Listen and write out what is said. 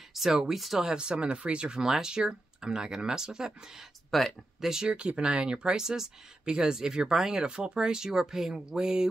So we still have some in the freezer from last year. I'm not going to mess with it. But this year, keep an eye on your prices, because if you're buying it at full price, you are paying way,